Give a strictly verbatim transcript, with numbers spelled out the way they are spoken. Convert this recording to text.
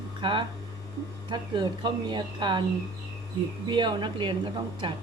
คะ ถ้าเกิดเขามีอาการ บิดเบี้ยวนักเรียนก็ต้องจัด